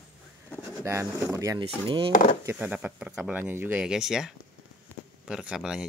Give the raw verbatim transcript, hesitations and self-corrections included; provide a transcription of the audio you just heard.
Dan kemudian di sini kita dapat perkabelannya juga ya guys ya. Perkabelannya.